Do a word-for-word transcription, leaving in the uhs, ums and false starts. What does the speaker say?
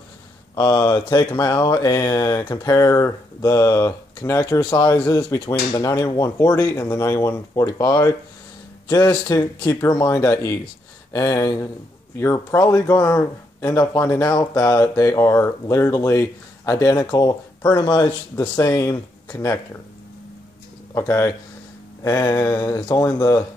Uh, take them out and compare the connector sizes between the ninety-one forty and the ninety-one forty-five, just to keep your mind at ease. And you're probably gonna end up finding out that they are literally identical, pretty much the same connector. Okay, and it's only the